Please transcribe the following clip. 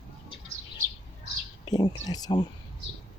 Piękne są.